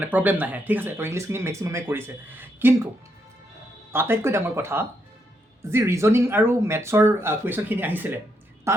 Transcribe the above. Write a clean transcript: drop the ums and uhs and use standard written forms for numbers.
Problem নাহে, ঠিক আছে? তো ইংলিছখিনি মেক্সিমামে কৰিছে। কিন্তু আটাইতকৈ ডাঙৰ কথা, যি ৰিজনিং আৰু মেথছৰ কুৱেশ্যনখিনি আহিছিলে, তাত।